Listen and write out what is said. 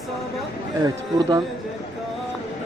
Evet, buradan.